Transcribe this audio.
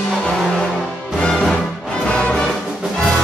(no speech)